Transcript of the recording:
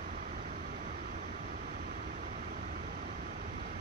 (no speech)